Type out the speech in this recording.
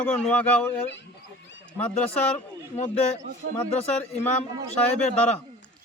নোয়াগাঁও এর মাদ্রাসার মধ্যে মাদ্রাসার ইমাম সাহেবের দ্বারা।